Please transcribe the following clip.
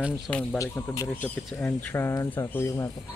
So balik na to diri sa pizza entrance. Natuyok na ako.